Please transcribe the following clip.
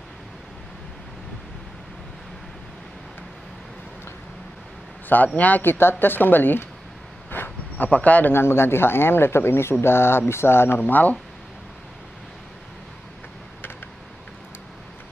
Saatnya kita tes kembali. Apakah dengan mengganti HM laptop ini sudah bisa normal?